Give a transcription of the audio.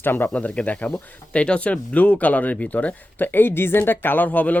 আমরা আপনাদেরকে দেখাবো। তো এটা হচ্ছে ব্লু কালারের ভিতরে। তো এই ডিজাইনটা কালার হবে।